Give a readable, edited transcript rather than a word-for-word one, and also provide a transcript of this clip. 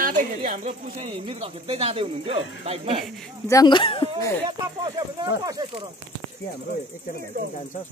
जाँदाखेरि हाम्रो पुसै मृग खेद्दै जाँदै हुनुहुन्थ्यो बाइकमा। जङ्गल। हाम्रो एकजना भाइ पनि जान्छ।